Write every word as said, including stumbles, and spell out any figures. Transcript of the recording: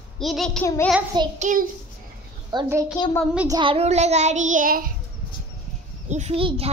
ये देखिए मेरा साइकिल और देखिए मम्मी झाड़ू लगा रही है। इसी।